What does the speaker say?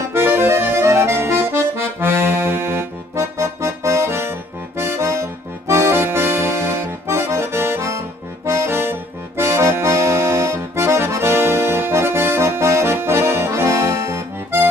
(no speech)